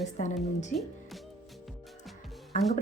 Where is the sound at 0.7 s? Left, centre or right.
Centre.